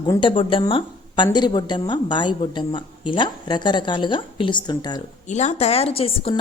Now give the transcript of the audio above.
గుంటె బొడ్డమ్మ, పందిరి బొడ్డమ్మ, బాయి బొడ్డమ్మ ఇలా రకరకాలుగా పిలుస్తుంటారు. ఇలా తయారు చేసుకున్న